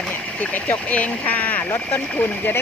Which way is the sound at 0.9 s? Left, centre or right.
Left.